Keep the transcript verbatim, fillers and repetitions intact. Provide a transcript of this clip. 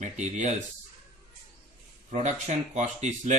Materials. Production cost is less.